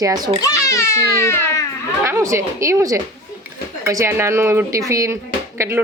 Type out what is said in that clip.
આ ખુરશી, આ શું છે? એ શું છે? પછી આ નાનું એવું ટિફિન કેટલું.